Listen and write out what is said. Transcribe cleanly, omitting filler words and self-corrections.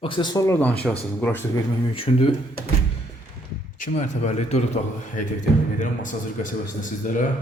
Aksesuarlar danışırsınız, quraşdırıb vermək mümkündür. 2 mərtəbəli, 4 otaqlı həyət evi təqdim edirəm Masazır qəsəbəsində sizlərə.